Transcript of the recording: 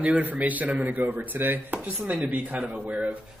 New information I'm going to go over today, just something to be kind of aware of.